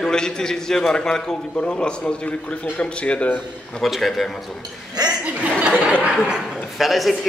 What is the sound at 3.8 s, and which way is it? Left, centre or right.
Speech, centre.